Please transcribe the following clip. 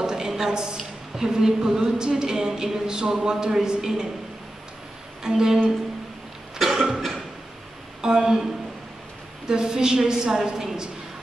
And that's heavily polluted, and even salt water is in it. And then on the fisheries side of things,